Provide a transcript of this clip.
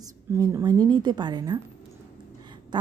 মেনে নিতে পারে না।